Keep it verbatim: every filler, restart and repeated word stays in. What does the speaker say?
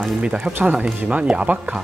아닙니다. 협찬 아니지만 이 아바카.